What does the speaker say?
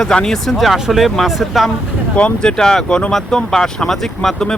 জানিয়েছেন যে আসলে মাছের দাম কম যেটা গণমাধ্যম বা সামাজিক মাধ্যমে।